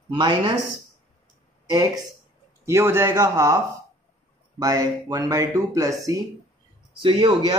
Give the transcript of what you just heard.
Minus x, ये हो जाएगा half by 1/2 plus c। So ये हो गया।